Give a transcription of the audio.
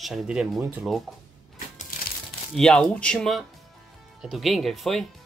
O shiny dele é muito louco. E a última é do Gengar, foi?